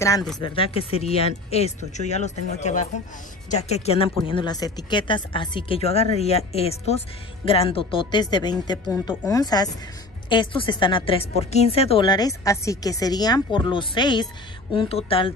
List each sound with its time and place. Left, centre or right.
0.0 s a woman's voice: centre
0.4 s a woman's voice: left